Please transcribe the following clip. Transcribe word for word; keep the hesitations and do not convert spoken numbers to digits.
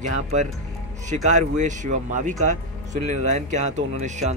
यहाँ पर शिकार हुए शिवम मावी का। सुनील नारायण के हाथों उन्होंने शानदार।